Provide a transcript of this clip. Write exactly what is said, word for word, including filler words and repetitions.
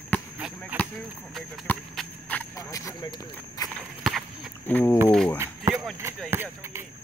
I can make a two or make a three. I can make a three. Ooh. He up on D J. He got twenty-eight.